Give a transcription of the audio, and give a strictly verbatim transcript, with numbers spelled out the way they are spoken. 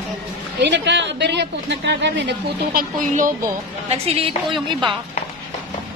Eh, nagka-aberya po, nagkagarni, nagputukan po yung lobo. Nagsiliit po yung iba.